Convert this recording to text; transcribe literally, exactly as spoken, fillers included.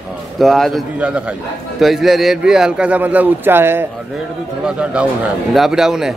तो आज सब्जी ज़्यादा खाई है। तो इसलिए रेट भी हल्का सा मतलब ऊंचा है। हाँ, रेट भी थोड़ा सा डाउन है। अप डाउन है।